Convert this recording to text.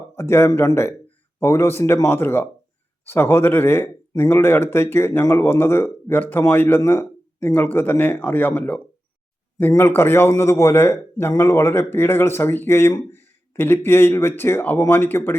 അധ്യായം 2. പൗലോസിന്റെ മാതൃക. സഹോദരരെ, നിങ്ങളുടെ അടുത്തേക്ക് ഞങ്ങൾ വന്നത് വ്യർത്ഥമായില്ലെന്ന് നിങ്ങൾക്ക് തന്നെ അറിയാമല്ലോ. നിങ്ങൾക്കറിയാവുന്നതുപോലെ ഞങ്ങൾ വളരെ പീഡകൾ സഹിക്കുകയും ഫിലിപ്പിയയിൽ വെച്ച് അപമാനിക്കപ്പെടുകയും.